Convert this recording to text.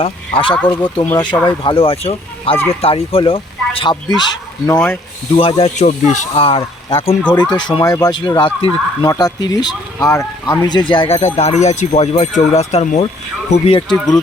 আশা করব তোমরা সবাই ভালো আছো। আজকের তারিখ হলো 26/9/2024, আর এখন ঘড়িতে সময় বাজলো রাত্রির 9:30। আর আমি যে জায়গাটা দাঁড়িয়ে আছি বজবজ চৌরাস্তার মোড়, খুবই একটি